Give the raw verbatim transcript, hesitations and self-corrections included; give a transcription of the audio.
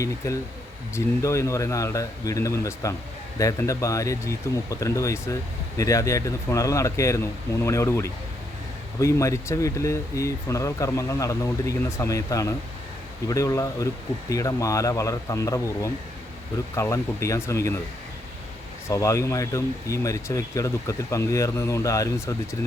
Clinical Jinto എന്ന് പറയുന്ന ആളുടെ വീടിന്റെ മുൻവശത്താണ്. അദ്ദേഹത്തിന്റെ ഭാര്യ ജീത്തു മുപ്പത്തിരണ്ട് വയസ്സ് നിര്യാതയായിട്ട് ഇന്ന് ഫുണറൽ നടക്കുകയായിരുന്നു മൂന്ന് മണിയോടുകൂടി. അപ്പോൾ ഈ മരിച്ച വീട്ടിൽ ഈ ഫുണറൽ കർമ്മങ്ങൾ നടന്നുകൊണ്ടിരിക്കുന്ന സമയത്താണ് ഇവിടെയുള്ള ഒരു കുട്ടിയുടെ മാല വളരെ തന്ത്രപൂർവ്വം ഒരു കള്ളൻ പൊട്ടിക്കാൻ ശ്രമിക്കുന്നത്. സ്വാഭാവികമായിട്ടും ഈ മരിച്ച വ്യക്തിയുടെ ദുഃഖത്തിൽ പങ്കുചേർന്നതുകൊണ്ട് ആരും ശ്രദ്ധിച്ചിരുന്നില്ല.